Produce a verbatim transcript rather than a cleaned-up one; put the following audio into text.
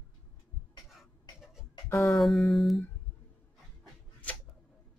Um,